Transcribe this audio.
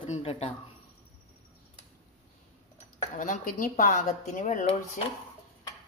ഉണ്ട് കേട്ടോ. അപ്പോൾ നമുക്കിനി പാകത്തിന് വെള്ളമൊഴിച്ച്.